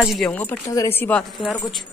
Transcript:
आज ले आऊंगा पट्टा, अगर ऐसी बात है तो यार कुछ।